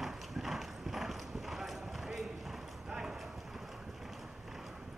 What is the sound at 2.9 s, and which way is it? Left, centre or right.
Clip-clop, centre.